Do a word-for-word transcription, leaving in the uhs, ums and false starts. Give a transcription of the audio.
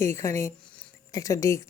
এখানে একটা ডেস্ক।